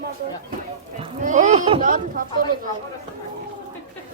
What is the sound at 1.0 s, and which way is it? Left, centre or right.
Livestock, right.